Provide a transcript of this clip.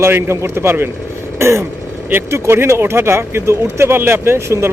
Income করতে পারবেন। একটু কঠিন ওঠাটা, কিন্তু উঠতে পারলে আপনি সুন্দর।